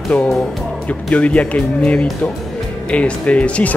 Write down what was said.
Yo diría que inédito. Sí, se